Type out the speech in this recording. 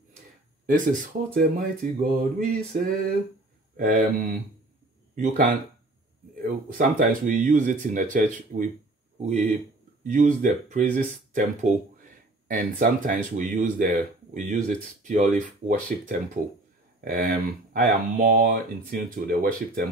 This is What a Mighty God We Serve. You can, sometimes we use it in the church. We use the praises tempo, and sometimes we use it purely worship tempo. I am more in tune to the worship tempo.